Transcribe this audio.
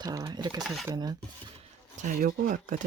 좋다. 이렇게 살 때는. 자, 요거 왔거든.